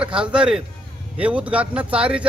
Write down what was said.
खासदार आहेत, हे उद्घाटन चारीच्या.